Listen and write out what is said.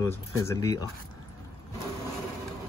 I think it's a litre.